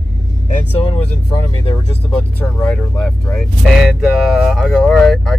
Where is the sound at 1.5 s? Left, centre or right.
Centre.